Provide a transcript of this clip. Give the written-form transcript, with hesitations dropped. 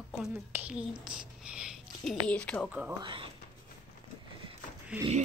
On the cage. It is Coco.